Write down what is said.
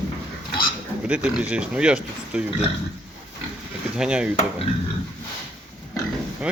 Куди ти біжиш? Ну я ж тут стою, де? Я підганяю тебе.